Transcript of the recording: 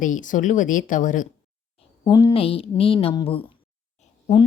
சொல்லுவதே தவறு. உன்னை நீ நம்பு.